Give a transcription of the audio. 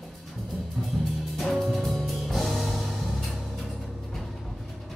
(no speech)